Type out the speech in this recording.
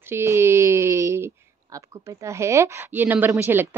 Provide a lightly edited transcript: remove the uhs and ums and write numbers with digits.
3। आपको पता है ये नंबर मुझे लगता